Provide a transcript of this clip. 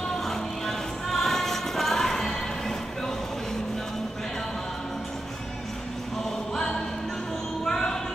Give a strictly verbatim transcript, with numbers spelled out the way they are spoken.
On the outside, I have golden umbrella. A wonderful world.